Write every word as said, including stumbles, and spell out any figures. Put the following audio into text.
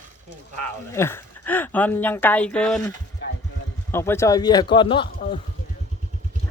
คู่ข่าวเลย มันยังไกลเกิน ไก่เกิน ออกไปซอยเวียก่อนเนาะเออ